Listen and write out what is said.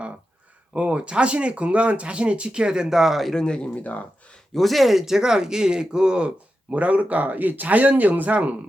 자신의 건강은 자신이 지켜야 된다 이런 얘기입니다. 요새 제가 이게 그 뭐라 그럴까, 이 자연 영상.